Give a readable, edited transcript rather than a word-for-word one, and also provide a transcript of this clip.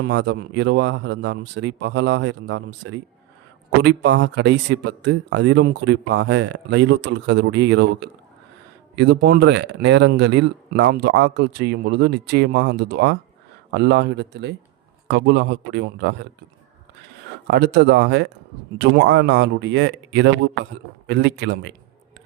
மாதம் இரவாக இருந்தாலும் சரி, பகலாக இருந்தாலும் சரி, குறிப்பாக கடைசி 10, அதிலும் குறிப்பாக லைலத்துல் கத்ருடைய இரவுகள், இது போன்ற நேரங்களில் நாம் துஆக்கள் செய்யும் பொழுது நிச்சயமாக அந்த துஆ அல்லாஹ்விடத்திலே கபூலாகக்கூடிய ஒன்றாக இருக்குது. அடுத்ததாக ஜுமுஆ நாளுடைய இரவு பகல், வெள்ளிக்கிழமை.